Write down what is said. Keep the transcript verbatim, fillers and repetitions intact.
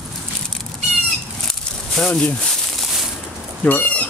Found you. You're